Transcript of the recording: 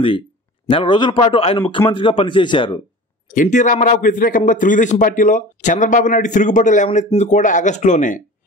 నెల రోజుల పాటు ఆయన ముఖ్యమంత్రిగా పనిచేశారు. ఎన్టీ రామారావుకు వ్యతిరేకంగా తెలుగుదేశం పార్టీలో చంద్రబాబు నాయుడు తిరుగుబాటు లేవనెత్తింది కూడా ఆగస్టులోనే.